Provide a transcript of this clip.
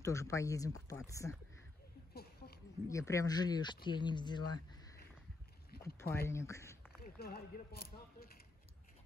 Тоже поедем купаться. Я прям жалею, что я не взяла купальник.